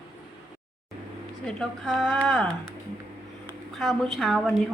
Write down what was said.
เสร็จแล้วค่ะ ข้าวมื้อเช้าวันนี้